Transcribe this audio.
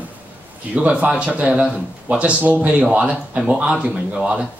如果佢 file Chapter 11 或者 slow pay 嘅話咧，係冇 argument 嘅話咧。